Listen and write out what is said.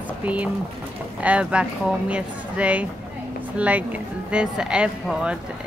Been back home yesterday. So like this airport.